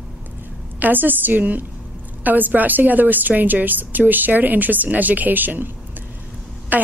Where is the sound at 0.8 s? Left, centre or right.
Right.